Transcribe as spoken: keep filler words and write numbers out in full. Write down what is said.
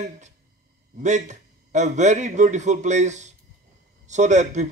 Make a very beautiful place so that people.